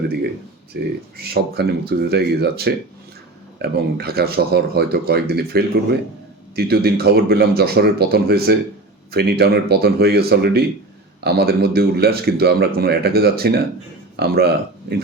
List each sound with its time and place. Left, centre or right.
0.7 s speech: right